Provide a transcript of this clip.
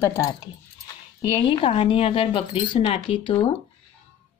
बताती। यही कहानी अगर बकरी सुनाती तो।